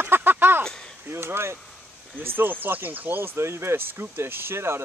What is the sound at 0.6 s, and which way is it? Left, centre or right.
Chop, centre.